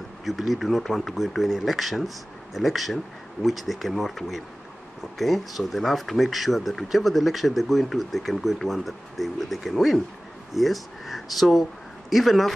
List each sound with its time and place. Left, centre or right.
0.2 s speech: centre